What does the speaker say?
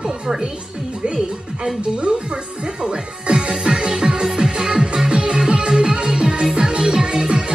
For HPV and blue for syphilis.